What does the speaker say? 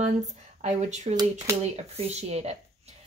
I would truly, truly appreciate it.